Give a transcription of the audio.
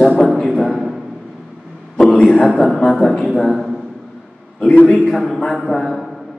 Ucapan kita, penglihatan mata kita, lirikan mata.